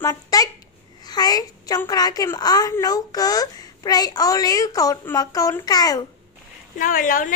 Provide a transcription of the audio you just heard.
បន្តិចហើយចុងក្រោយគេមកអស់នោះគឺប្រេងអូលីវកូនមួយកូនកែវនៅឥឡូវ។